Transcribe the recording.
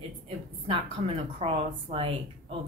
It's not coming across like, oh,